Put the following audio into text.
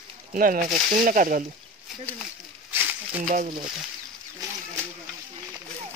नाही नाही, तुम्ही नका घालू, तुम्ही बाजूला होता.